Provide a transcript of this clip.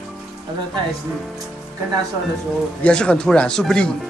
他说他也是跟他说的时候也是很突然，苏不利。